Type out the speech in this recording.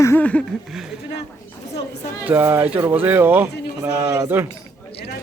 자, 이쪽으로 보세요. 하나, 둘.